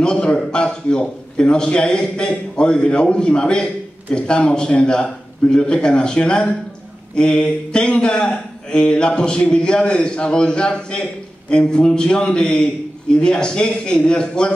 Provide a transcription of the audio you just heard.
Otro espacio que no sea este. Hoy es la última vez que estamos en la Biblioteca Nacional, tenga la posibilidad de desarrollarse en función de ideas eje, ideas fuertes.